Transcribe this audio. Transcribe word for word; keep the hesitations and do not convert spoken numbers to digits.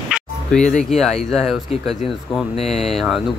तो ये देखिए आइज़ा है उसकी कज़िन, उसको हमने हानू।